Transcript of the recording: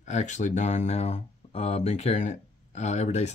Actually done now. Been carrying it every day.